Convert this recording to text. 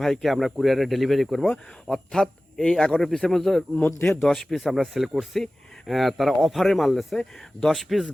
ভাইকে আমরা কুরিয়ারে ডেলিভারি করব। অর্থাৎ এই 11 পিসের মধ্যে 10 পিস আমরা সেল করছি, তারা অফারে মাল নিছে। 10 পিস।